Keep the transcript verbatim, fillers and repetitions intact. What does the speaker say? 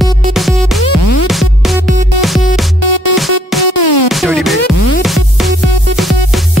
Dirty bit.